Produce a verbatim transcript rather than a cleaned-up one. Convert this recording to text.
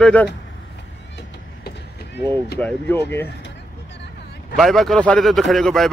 इधर वो गायब ही हो गए। बाय बाय करो सारे, तो खड़े हो बाय।